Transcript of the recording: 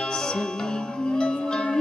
Seni.